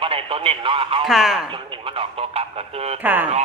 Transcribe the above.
บ่ได้ตัวเน้นเนาะเฮา ค่ะ ตัวเน้นมันออกตัวกลับก็คือ ค่ะ ตัวร